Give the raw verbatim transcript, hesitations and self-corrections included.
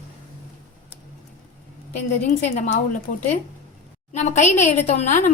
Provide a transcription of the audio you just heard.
இப்போ இந்த ரிங்ஸை இந்த மாவுல போட்டு நம்ம கையில் எடுத்தோம்னா நம்ம.